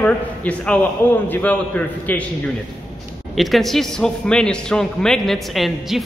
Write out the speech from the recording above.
Is our own developed purification unit. It consists of many strong magnets and